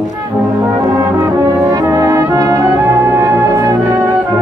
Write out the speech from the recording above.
(no speech)